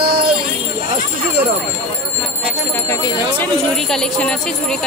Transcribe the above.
100 টাকায় পেয়ে যাচ্ছেন। ঝুড়ি কালেকশন আছে, ঝুড়ি।